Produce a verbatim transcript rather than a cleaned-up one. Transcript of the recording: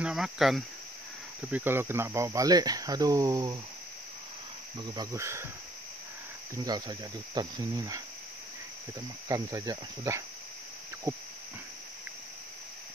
Nak makan. Tapi kalau kena bawa balik, aduh, bagus-bagus tinggal saja di hutan sini lah. Kita makan saja sudah cukup.